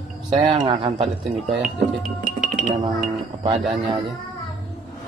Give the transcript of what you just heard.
Saya nggak akan padatin juga ya, jadi memang apa adanya aja.